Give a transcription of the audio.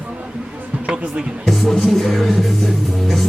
Çok hızlı girme.